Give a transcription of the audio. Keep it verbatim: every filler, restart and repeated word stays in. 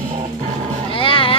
À, đây, đây.